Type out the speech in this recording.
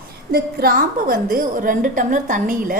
இந்த கிராம்பை வந்து ஒரு 2 டம்ளர் தண்ணியில்